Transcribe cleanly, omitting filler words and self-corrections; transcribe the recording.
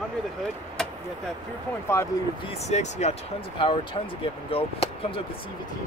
Under the hood, you got that 3.5 liter V6, you got tons of power, tons of give and go. Comes with the CVT.